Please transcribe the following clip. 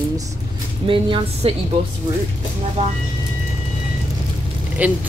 Mainly on city bus routes, never in.